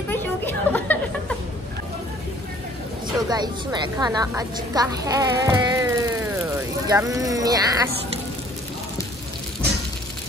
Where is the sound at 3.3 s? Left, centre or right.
Centre.